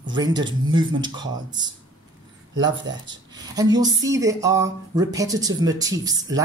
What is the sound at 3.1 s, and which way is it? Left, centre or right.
Speech, centre.